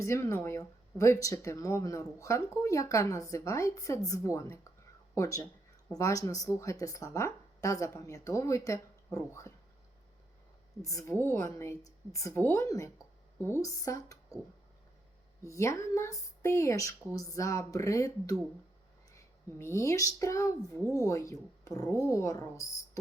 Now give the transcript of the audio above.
Зі мною вивчити мовну руханку, яка називається "Дзвоник". Отже, уважно слухайте слова та запам'ятовуйте рухи. Дзвонить дзвоник у садку. Я на стежку забреду. Між травою проросту.